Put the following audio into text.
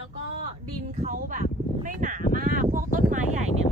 แล้วก็ดินเขาแบบไม่หนามาก พวกต้นไม้ใหญ่เนี่ย